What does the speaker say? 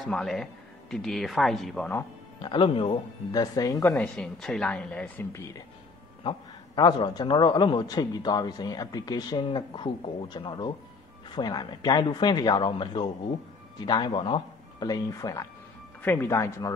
မှာလည်း TTA 5G ပေါ့နော်။အဲ့လိုမျိုး the same connection ချိတ်လိုက်ရင်လည်းအဆင်ပြေတယ်နော်။အဲ့ဒါဆိုတော့ကျွန်တော်တို့အဲ့လိုမျိုးချိတ်ပြီးသွားပြီဆိုရင် application နှစ်ခုကိုကျွန်တော်တို့ဖွင့်လိုက်မယ်။ပြိုင်တူဖွင့်စရာတော့မလိုဘူး။ဒီတိုင်းပေါ့နော် plain ဖွင့်လိုက်။ဖွင့်ပြီးသားရင်ကျွန်တော်